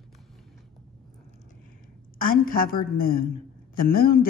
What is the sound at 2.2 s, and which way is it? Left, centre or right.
Speech, left.